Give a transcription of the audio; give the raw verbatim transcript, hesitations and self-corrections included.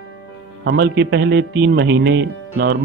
हमल के पहले तीन महीने नॉर्मल।